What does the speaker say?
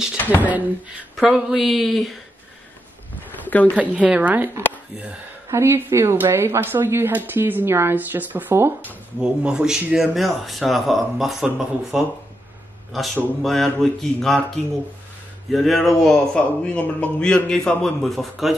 And then probably go and cut your hair, right? Yeah. How do you feel, babe? I saw you had tears in your eyes just before. Ua uma foi si lea mea, sa faamafa le mafaufau. Aso uma e alu ai kiga le tino. Ia lea la ua faauiga ma le manuia lenei faamoemoe, faafetai.